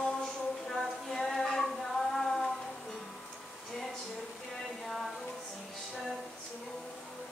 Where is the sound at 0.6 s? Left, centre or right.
Centre.